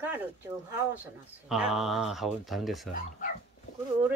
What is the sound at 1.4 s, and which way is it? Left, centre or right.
Speech, centre.